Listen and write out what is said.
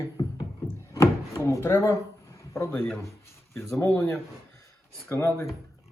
Кому треба, продаємо під замовлення з Канади.